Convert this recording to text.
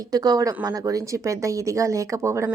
తిట్టుకోవడం, మన గురించి పెద్ద ఇదిగా లేకపోవడం.